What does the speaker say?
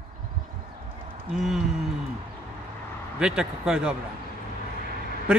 Vidite kako je dobra.